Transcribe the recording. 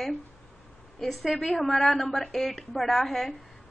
इससे भी हमारा नंबर 8 बड़ा है।